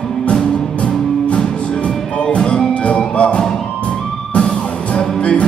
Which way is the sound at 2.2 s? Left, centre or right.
Left.